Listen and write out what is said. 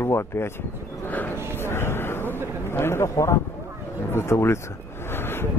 Опять. Вот эта улица.